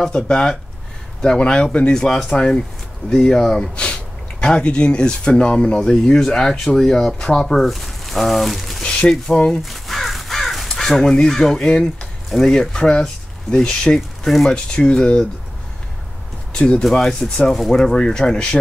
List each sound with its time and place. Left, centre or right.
0.0 s speech: centre
8.8 s a sound: centre
9.6 s crow: centre
12.3 s speech: centre
14.7 s speech: centre
16.5 s speech: left
16.9 s speech: centre